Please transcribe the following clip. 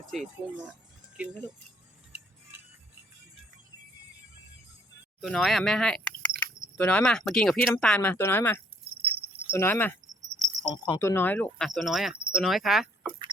4 ทุ่มแล้วกินไหมลูก ตัวน้อยอ่ะแม่ให้ ตัวน้อยมา มากินกับพี่น้ำตาลมา ตัวน้อยมา ตัวน้อยมา ของตัวน้อยลูก อ่ะตัวน้อยอ่ะ ตัวน้อยคะ